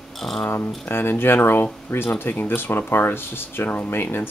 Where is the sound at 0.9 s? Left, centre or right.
Left.